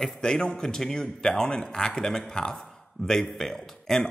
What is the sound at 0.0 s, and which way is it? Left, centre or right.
Speech, centre.